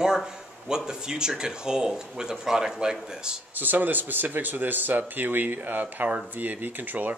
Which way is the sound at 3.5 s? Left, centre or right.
Right.